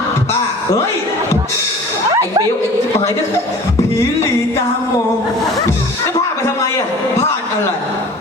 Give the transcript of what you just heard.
ป้า เฮ้ย ไอ้เบลไอ้ชิบหายเนี่ย ผีหลีตามอง แล้วพาไปทำไมอ่ะ พลาดอะไร